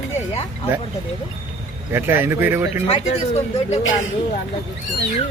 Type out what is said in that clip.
అయ్యా, అవపడతలేదు. ఎట్లా, ఎందుకు ఇరగొట్టిండు మరి? మట్టి తీసుకొని దొడ్లో.